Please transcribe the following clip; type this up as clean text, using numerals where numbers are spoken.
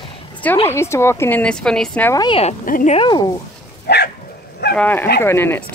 Still not used to walking in this funny snow, are you? I know. Right, I'm going in, it's